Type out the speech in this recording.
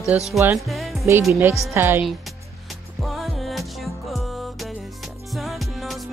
This one, maybe next time.